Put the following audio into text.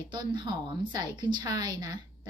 ต้นหอมใส่ขึ้นช่ายนะ